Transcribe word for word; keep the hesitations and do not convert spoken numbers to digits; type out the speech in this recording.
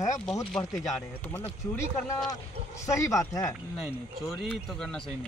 है बहुत बढ़ते जा रहे हैं, तो मतलब चोरी करना सही बात है? नहीं नहीं, चोरी तो करना सही नहीं।